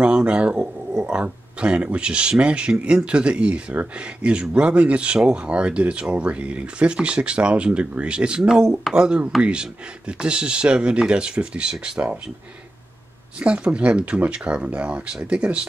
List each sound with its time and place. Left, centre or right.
0.0 s speech: centre
13.4 s speech: centre